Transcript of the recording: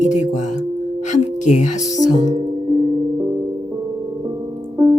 이들과 함께 하소서.